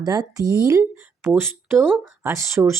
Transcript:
তিল, পোস্ত আর সর্ষে।